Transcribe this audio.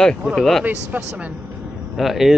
Look at that. Lovely specimen. That is.